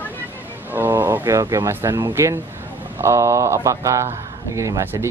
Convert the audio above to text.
Oh, oke Mas. Dan mungkin apakah gini Mas, jadi